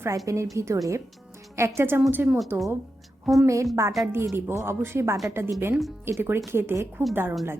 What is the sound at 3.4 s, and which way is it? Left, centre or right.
Speech, right.